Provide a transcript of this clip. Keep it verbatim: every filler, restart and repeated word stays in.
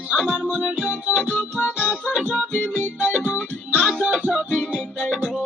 আমার মনের যত গোপন আশা সবই মিটাইব, আশা সবই মিটাইব।